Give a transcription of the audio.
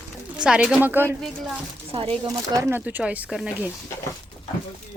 सारेगम कर, सारेगम कर ना, तू चॉईस कर ना, घे.